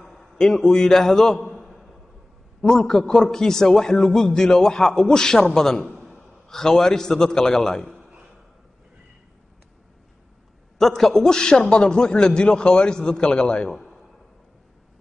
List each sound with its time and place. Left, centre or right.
0.4 s a man's voice: centre
5.9 s gasp: centre
6.5 s a man's voice: centre
7.9 s a sound: centre
10.8 s a man's voice: centre
13.7 s a sound: centre